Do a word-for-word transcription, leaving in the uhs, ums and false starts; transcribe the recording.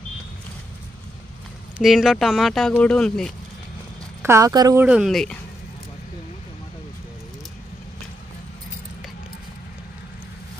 దీంట్లో టమాటా కూడా ఉంది, కాకర కూడా ఉంది.